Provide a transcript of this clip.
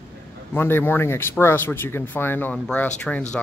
Monday Morning Express, which you can find on brasstrains.